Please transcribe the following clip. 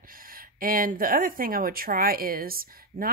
And the other thing I would try is not